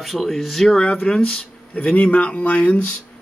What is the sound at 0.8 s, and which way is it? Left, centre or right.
Speech, left.